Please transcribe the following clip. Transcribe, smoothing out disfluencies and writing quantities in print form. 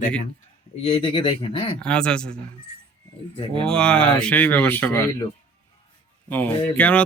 দেখেন, এই দিকে দেখেন, হ্যাঁ। আচ্ছা আচ্ছা আচ্ছা। এই দেখেন। ভাই, সেই ব্যাপার স্যাপার। সেই লোক। ও, ক্যামেরা।